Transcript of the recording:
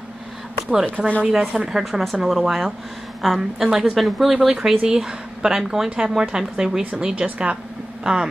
Upload it because I know you guys haven't heard from us in a little while. And life has been really, really crazy, but I'm going to have more time because I recently just got